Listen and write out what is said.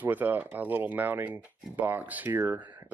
With a little mounting box here.